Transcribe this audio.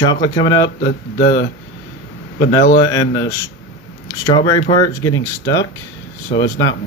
Chocolate coming up, the vanilla and the strawberry part is getting stuck, so it's not